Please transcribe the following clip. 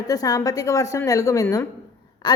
അടുത്ത സാമ്പത്തിക വർഷം നൽകുമെന്നും.